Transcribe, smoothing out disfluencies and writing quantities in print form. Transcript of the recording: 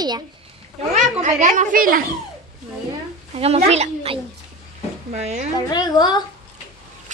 Yo voy a comer. Hagamos fila. Hagamos fila. Ay. Vaya. Luego.